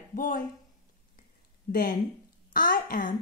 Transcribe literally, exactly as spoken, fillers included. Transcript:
Boy. Then I am.